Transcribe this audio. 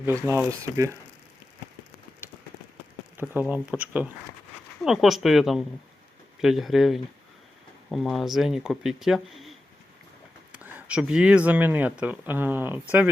Ви знали собі. Така лампочка. Вона коштує там 5 гривень у магазині, копійки. Щоб її замінити. Це